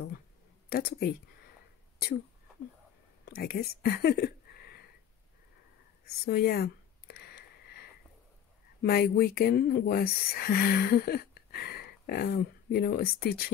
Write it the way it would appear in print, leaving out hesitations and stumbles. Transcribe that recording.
That's okay too, I guess. So yeah, my weekend was you know, stitching.